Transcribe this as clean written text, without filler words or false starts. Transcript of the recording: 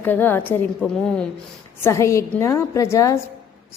చక్కగా ఆచరింపుము. సహయజ్ఞ ప్రజా.